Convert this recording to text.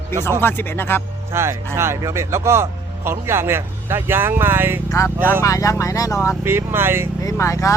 ปี 2011 นะครับ ใช่ใช่พี่เมแล้วก็ของทุกอย่างเนี่ยได้ยางใหม่ ครับยางใหม่ยางใหม่แน่นอน ฟิล์มใหม่ ปีใหม่ครับ